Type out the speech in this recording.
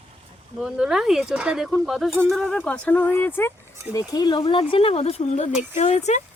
বন্ধুরা, এঁচোড়টা দেখুন কত সুন্দরভাবে কষানো হয়েছে, দেখেই লোভ লাগছে না কত সুন্দর দেখতে হয়েছে।